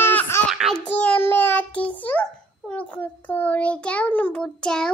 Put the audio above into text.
ଆଜି ଆମେ ଆସିଛୁ।